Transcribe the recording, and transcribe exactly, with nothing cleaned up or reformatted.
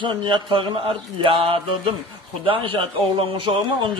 Ýatagyny aryp ýadadym. Hudaý şat oglan uşagyma.